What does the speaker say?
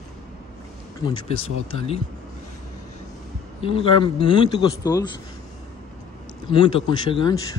Onde o pessoal tá ali. É um lugar muito gostoso, muito aconchegante.